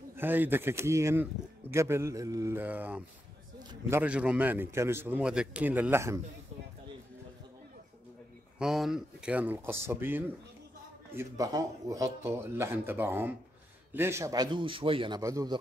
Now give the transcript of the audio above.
هاي دكاكين قبل المدرج الروماني كانوا يستخدموها دكاكين للحم. هون كانوا القصابين يذبحوا ويحطوا اللحم تبعهم. ليش ابعدوه شوي؟ يعني ابعدوه.